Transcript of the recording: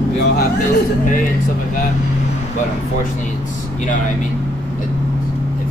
We all have bills to pay and stuff like that. But unfortunately, it's, you know what I mean? If